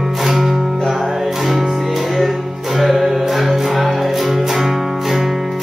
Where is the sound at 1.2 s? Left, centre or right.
Centre.